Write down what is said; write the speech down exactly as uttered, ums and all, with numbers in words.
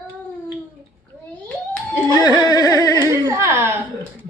Yay! Ah.